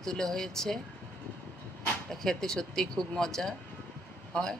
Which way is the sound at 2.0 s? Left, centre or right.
Centre.